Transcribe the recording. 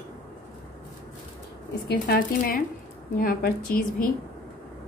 इसके साथ ही मैं यहाँ पर चीज़ भी।